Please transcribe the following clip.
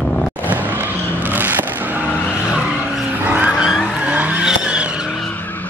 (no speech)